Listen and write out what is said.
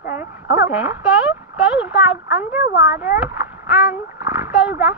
So they dive underwater and they